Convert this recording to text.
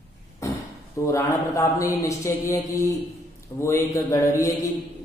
तो राणा प्रताप ने ये निश्चय किया कि वो एक गडरिये की